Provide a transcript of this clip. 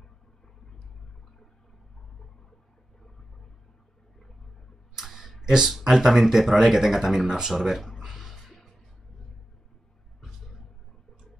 Es altamente probable que tenga también un absorber.